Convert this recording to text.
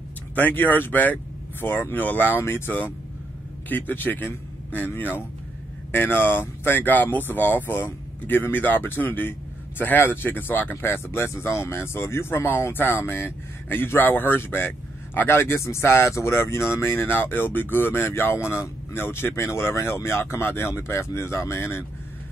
Thank you, Hirschbach, for, you know, allowing me to keep the chicken, and, you know, and thank God most of all for giving me the opportunity to have the chicken so I can pass the blessings on, man. So if you from my hometown, man, and you drive with Hirschbach, I got to get some sides or whatever, you know what I mean? And it'll be good, man, if y'all want to, you know, chip in or whatever and help me out. Come out there and help me pass some things out, man. And